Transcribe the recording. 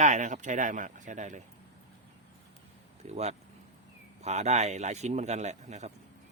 ได้นะครับ ใช้ได้มากใช้ได้เลย ถือว่า ผ่าได้หลายชิ้นเหมือนกันแหละนะครับ